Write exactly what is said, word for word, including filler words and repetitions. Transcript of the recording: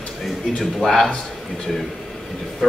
Into blast, into, into